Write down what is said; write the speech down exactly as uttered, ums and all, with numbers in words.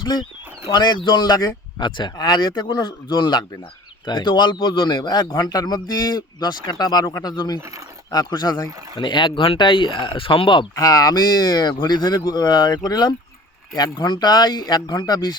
আসলে অনেক জন লাগে। আচ্ছা। আর এতে কোনো জোন লাগবে না। তাই? এতে অল্প জোনে এক ঘন্টার মধ্যেই দশ কাটা বারো কাটা জমি আহ, খোসা যায়। মানে এক ঘন্টায় আহ, সম্ভব? হ্যাঁ, আমি ঘড়ি ধরে গু- আহ, এ করিলাম, এক ঘন্টায় এক ঘন্টা বিশ।